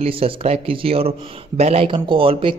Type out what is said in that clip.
Please subscribe कीजिए और bell icon को ऑल पे।